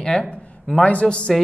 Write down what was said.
É, mas eu sei.